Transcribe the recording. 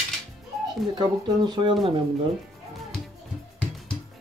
Şimdi kabuklarını soyalım hemen bunların.